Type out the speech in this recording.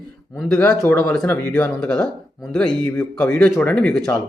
ముందుగా చూడవలసిన వీడియో అని ఉంది కదా, ముందుగా ఈ ఒక్క వీడియో చూడండి, మీకు చాలు.